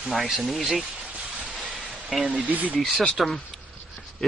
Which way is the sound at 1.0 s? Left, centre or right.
Right.